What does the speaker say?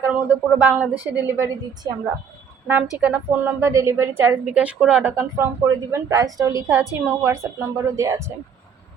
মধ্যে পুরো বাংলাদেশে ডেলিভারি দিচ্ছি আমরা। নাম, ঠিকানা, phone number, delivery charge বিকাশ করে অর্ডার কনফার্ম করে দিবেন। প্রাইসটাও লেখা আছে, ইমো হোয়াটসঅ্যাপ নাম্বারও দেওয়া আছে।